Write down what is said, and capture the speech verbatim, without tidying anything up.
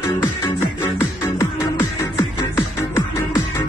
(no speech)